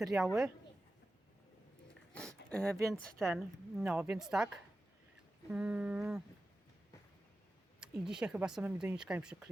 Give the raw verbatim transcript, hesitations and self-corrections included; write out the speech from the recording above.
Materiały. E, Więc ten, no więc tak. Mm. I dzisiaj chyba samymi doniczkami przykryję.